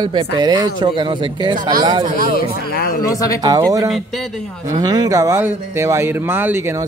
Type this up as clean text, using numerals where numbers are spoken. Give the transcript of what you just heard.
Peperecho, que no sé qué, salado. Salado. No sabes con ahora, qué te metes, cabal, te va a ir mal y que no.